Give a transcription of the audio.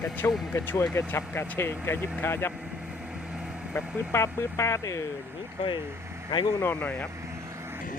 กระชุ่มกระชวยกระฉับกระเฉงกระยิบขายับ แบบปืดปาดปืดปาดเอออย่างนี้ค่อยหายง่วงนอนหน่อยครับ